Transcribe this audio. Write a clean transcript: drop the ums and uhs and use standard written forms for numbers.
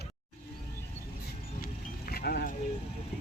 হ্যাঁ।